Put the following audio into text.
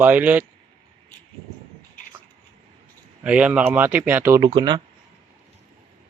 Violet. Ayan mga kamatik, pinatulog ko na.